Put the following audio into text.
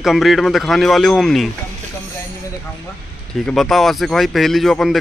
कम rate में दिखाने वाले हो हमनी? कम से कम रेंज में दिखाऊंगा। ठीक है, बताओ आशिक भाई, पहली जो अपन।